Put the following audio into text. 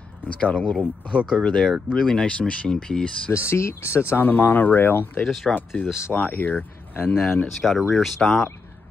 It's got a little hook over there, really nice machine piece. The seat sits on the monorail. They just drop through the slot here, and then it's got a rear stop.